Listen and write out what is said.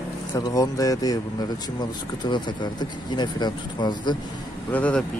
Tabi Honda'ya değil, bunları Çin malı scooter'a takardık. Yine fren tutmazdı. Burada da bir